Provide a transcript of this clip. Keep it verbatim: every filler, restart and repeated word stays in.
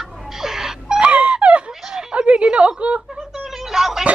Agoy, Ginoo ko. Tuloy laway.